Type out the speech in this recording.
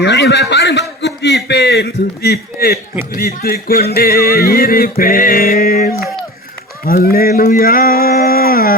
பாடுங்க. துதிப்பேன், துதிப்பேன், துதித்துக் கொண்டே இருப்பேன். அல்லேலூயா.